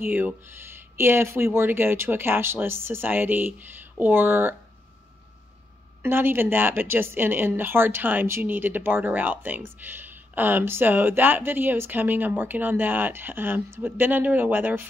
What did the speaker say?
If we were to go to a cashless society, or not even that, but just in hard times you needed to barter out things. So that video is coming. I'm working on that. Been under the weather.